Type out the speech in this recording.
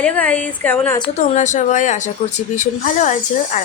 Hello guys, কেমন আছো তোমরা সবাই? আশা করছি ভীষণ ভালো আছো। আর